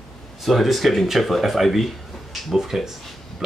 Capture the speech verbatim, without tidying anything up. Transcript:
So has this cat been checked for F I V? Both cats.